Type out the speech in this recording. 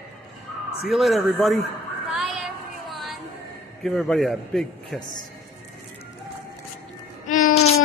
See you later, everybody. Bye, everyone. Give everybody a big kiss.